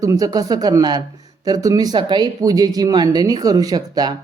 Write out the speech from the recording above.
तुमचं कसं करणार? तर तुम्ही सकाळी पूजेची मांडणी करू शकता.